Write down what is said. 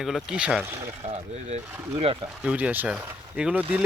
এগুলো কি সার? সার, এই যে ইউরিয়া সার। ইউরিয়া সার। এগুলো দিলে।